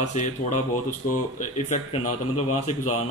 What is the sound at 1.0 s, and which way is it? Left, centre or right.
Speech, left.